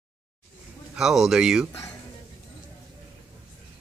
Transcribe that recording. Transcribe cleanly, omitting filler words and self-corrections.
How old are you?